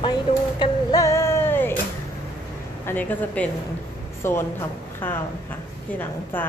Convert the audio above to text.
ไปดูกันเลย อันนี้ก็จะเป็นโซนทำข้าวนะคะที่ล้างจาน